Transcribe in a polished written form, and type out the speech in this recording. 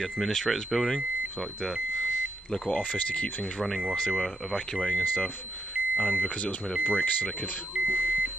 Administrator's building, so like the local office to keep things running whilst they were evacuating and stuff, and because it was made of bricks, so they could